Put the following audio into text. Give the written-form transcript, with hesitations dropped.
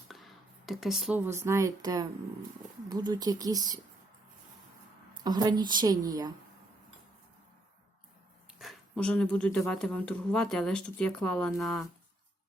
Таке слово, знаєте, будуть якісь ограничення. Може, не будуть давати вам торгувати, але ж тут я клала на.